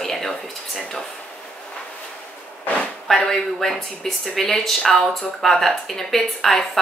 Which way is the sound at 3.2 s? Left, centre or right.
Centre.